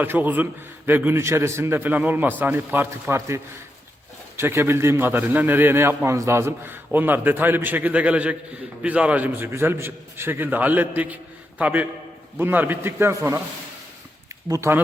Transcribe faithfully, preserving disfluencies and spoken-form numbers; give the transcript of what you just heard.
Çok uzun ve gün içerisinde falan olmazsa hani parti parti çekebildiğim kadarıyla nereye ne yapmanız lazım. Onlar detaylı bir şekilde gelecek. Biz aracımızı güzel bir şekilde hallettik. Tabi bunlar bittikten sonra bu tanı.